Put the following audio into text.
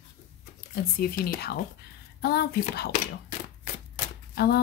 And see if you need help. Allow people to help you. Allow